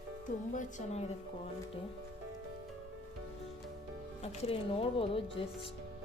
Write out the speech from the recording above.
ತುಂಬ ಚೆನ್ನಾಗಿದೆ quality. Actually ನೋಡ್ಬೋದು ಜಸ್ಟ್.